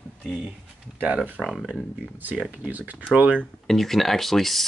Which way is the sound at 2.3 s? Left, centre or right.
Right.